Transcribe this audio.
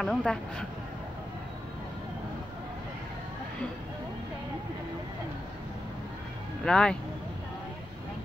Nữa không ta? Rồi.